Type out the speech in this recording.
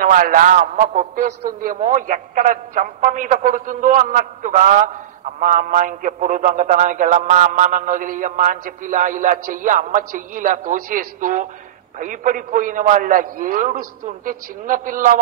వాళ్ళ అమ్మ కొట్టేస్తుందేమో, ఎక్కడ చంప మీద కొడుతుందో అన్నట్టుగా, అమ్మా అమ్మ ఇంకెప్పుడు దొంగతనానికి వెళ్ళమ్మా, అమ్మ నన్ను వదిలేయమ్మా అని చెప్పి ఇలా ఇలా చెయ్యి, అమ్మ చెయ్యి ఇలా తోసేస్తూ భయపడిపోయిన వాళ్ళ ఏడుస్తుంటే చిన్నపిల్ల.